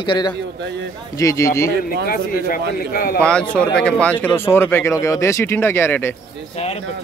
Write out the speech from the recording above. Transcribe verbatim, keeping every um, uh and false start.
करेला जी जी जी पाँच सौ रुपये के पाँच किलो, सौ रुपये किलो के। और देसी टिंडा क्या रेट है?